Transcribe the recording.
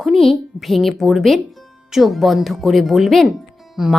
যখনই ভেঙে পড়বেন, চোখ বন্ধ করে বলবেন, মা।